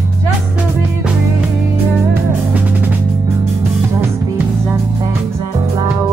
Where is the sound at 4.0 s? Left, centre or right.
Right.